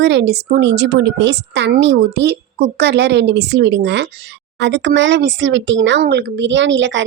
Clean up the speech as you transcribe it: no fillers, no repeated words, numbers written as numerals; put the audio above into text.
2 spoon இஞ்சி பூண்டு paste, தண்ணி ஊற்றி குக்கரில் 2 விசில் விடுங்க. அதுக்கு மேலே விசில் விட்டிங்கன்னா உங்களுக்கு பிரியாணியில் கறி.